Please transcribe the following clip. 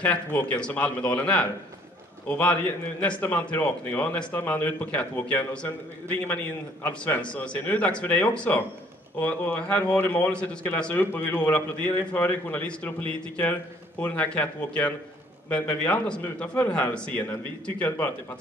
Catwalken som Almedalen är. Och nästa man till rakning, ja, nästa man ut på catwalken och sen ringer man in Alf Svensson och säger: nu är det dags för dig också. Och här har du manuset du ska läsa upp och vi lovar att applådera inför dig, journalister och politiker på den här catwalken. Men vi andra som är utanför den här scenen, vi tycker att bara att det är.